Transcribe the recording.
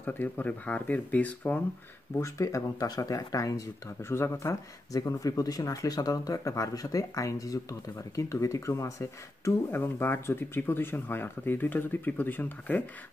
অর্থাৎ এরপরে ভার্বের বেস ফর্ম বসবে এবং তার সাথে একটা আইএনজি যুক্ত হবে। সোজা কথা, যে কোনো প্রিপোজিশন আসলে সাধারণত একটা ভার্বের সাথে আইএনজি যুক্ত হতে পারে, কিন্তু ব্যতিক্রম আছে। টু এবং বাট যদি প্রিপোজিশন হয়, অর্থাৎ এই দুইটা যদি প্রিপোজিশন থাকে,